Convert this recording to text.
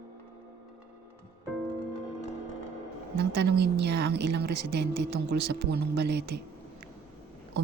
Nang tanungin niya ang ilang residente tungkol sa punong balete.